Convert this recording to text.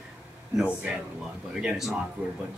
No bad blood, but again, it's awkward. But